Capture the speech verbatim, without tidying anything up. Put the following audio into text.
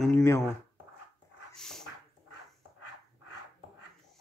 Mon numéro.